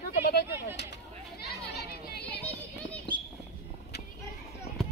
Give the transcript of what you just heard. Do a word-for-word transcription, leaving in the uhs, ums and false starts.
まだいける。